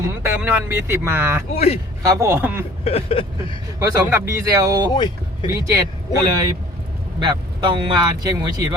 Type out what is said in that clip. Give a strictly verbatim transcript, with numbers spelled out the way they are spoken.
ผมเติมน้ำมัน บี สิบ มา อุ้ย ครับผม ผสมกับดีเซล อุ้ย บี เจ็ด ก็เลยแบบต้องมาเช็คหัวฉีด